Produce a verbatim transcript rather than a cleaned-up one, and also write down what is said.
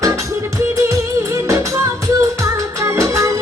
পাখির পিরিত কচু পাতার।